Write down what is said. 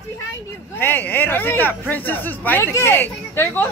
Behind you. Go. Hey, Rosita, princesses bite the cake. There goes.